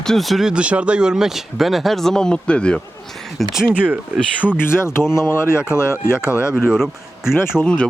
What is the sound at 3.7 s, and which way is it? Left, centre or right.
Speech, centre.